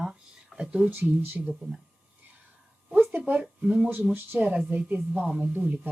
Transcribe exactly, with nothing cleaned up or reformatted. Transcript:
На той чи інший документ. Ось тепер ми можемо ще раз зайти з вами до лікаря.